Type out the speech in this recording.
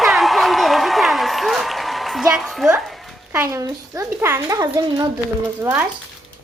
Bir tane tencere, bir tane su, sıcak su, kaynamış su, bir tane de hazır noodle'ımız var.